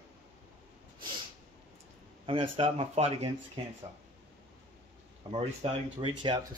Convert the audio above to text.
I'm going to start my fight against cancer. I'm already starting to reach out to